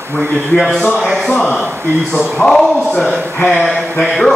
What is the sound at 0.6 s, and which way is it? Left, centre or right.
Speech, centre.